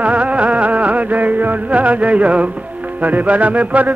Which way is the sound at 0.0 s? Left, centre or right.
Right.